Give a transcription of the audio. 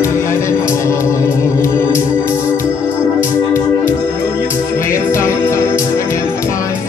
Let it fall. Lay it up against my